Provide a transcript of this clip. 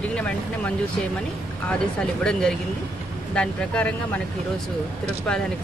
అడిగిన వెంటనే మంజూరు చేయమని ఆదేశాలు ఇవ్వడం జరిగింది. దాని ప్రకారంగా మనకి ఈరోజు తురకపాలెనికి